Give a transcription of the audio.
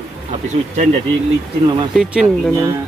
Habis hujan jadi licin loh, Mas. Licin.